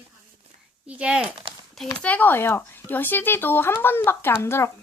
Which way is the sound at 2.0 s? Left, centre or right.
Centre.